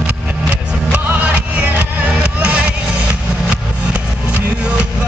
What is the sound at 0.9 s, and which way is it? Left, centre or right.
Music, right.